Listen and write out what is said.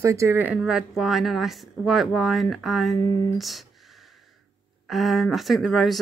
They do it in red wine and white wine, and I think the rosé.